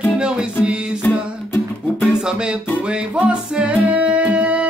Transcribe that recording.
Que não exista o pensamento em você.